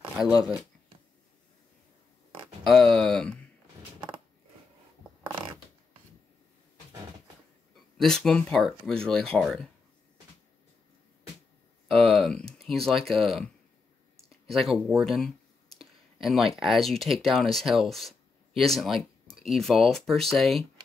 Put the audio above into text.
I love it. This one part was really hard. He's like a warden, and like as you take down his health, he doesn't like evolve per se.